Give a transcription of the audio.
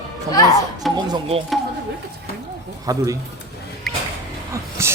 성공 성공 성공. 다들 왜 이렇게 잘 먹어? 하두리.